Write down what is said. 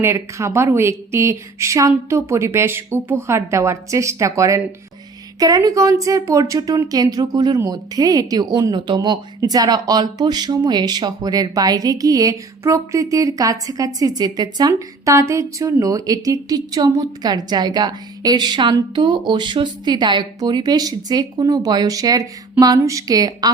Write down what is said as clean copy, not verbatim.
খাবার ও একটি শান্ত পরিবেশ উপহার দেওয়ার চেষ্টা করেন। কেরানীগঞ্জের পর্যটন কেন্দ্রগুলোর মধ্যে এটি অন্যতম। যারা অল্প সময়ে শহরের বাইরে গিয়ে প্রকৃতির কাছাকাছি যেতে চান, তাদের জন্য এটি একটি চমৎকার জায়গা। এর শান্ত ও স্বস্তিদায়ক পরিবেশ যে কোনো বয়সের মানুষকে।